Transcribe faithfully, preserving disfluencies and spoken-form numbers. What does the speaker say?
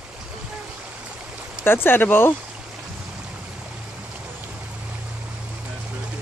That's edible.